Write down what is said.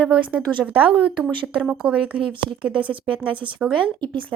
Виявилась не дуже вдалою, тому що термоковрик грів тільки 10-15 хвилин, і після.